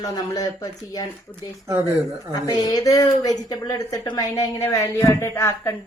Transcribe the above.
നമ്മൾ ഇപ്പൊ ചെയ്യാൻ ഉദ്ദേശിക്കുന്നത്. അതെ. അപ്പൊ ഏത് വെജിറ്റബിൾ എടുത്തിട്ടും അതിനെ എങ്ങനെ വാല്യൂ ആയിട്ട്.